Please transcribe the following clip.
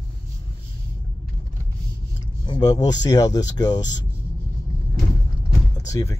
But we'll see how this goes. Let's see if it